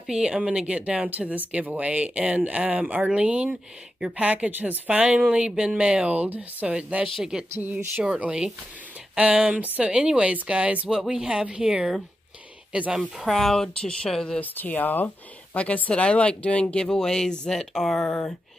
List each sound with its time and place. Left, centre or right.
0.1 s speech: centre
1.1 s speech: right
4.5 s speech: right
7.3 s speech: centre
8.2 s speech: right
10.9 s speech: centre
12.9 s speech: centre
13.3 s speech: centre
14.4 s speech: left
16.8 s speech: centre